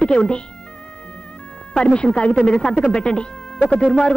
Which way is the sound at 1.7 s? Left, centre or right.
Left.